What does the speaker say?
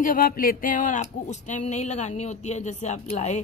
जब आप लेते हैं और आपको उस टाइम नहीं लगानी होती है, जैसे आप लाए।